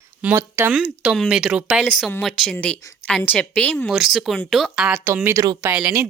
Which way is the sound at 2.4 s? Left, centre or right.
Centre.